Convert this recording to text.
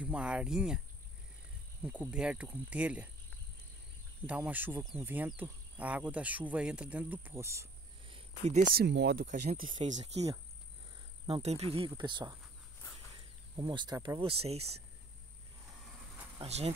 Uma arinha, um coberto com telha, dá uma chuva com vento, a água da chuva entra dentro do poço. E desse modo que a gente fez aqui, ó, não tem perigo, pessoal. Vou mostrar para vocês. A gente